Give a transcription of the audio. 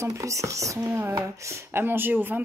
En plus qui sont à manger au